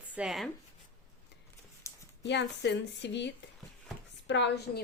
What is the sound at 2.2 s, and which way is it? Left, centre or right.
A woman's voice, left.